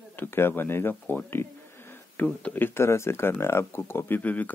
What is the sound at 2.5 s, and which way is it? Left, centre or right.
Speech, left.